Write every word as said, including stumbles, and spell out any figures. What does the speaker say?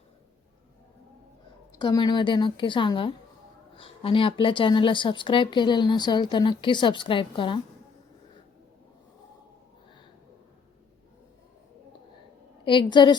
कमेंटमध्ये नक्की सांगा. आणि आपल्या चॅनलला सबस्क्राईब केलेलं नसेल तर नक्की सबस्क्राईब करा. एक जरी.